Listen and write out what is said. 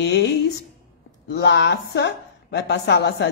Laça, vai passar a laçadinha.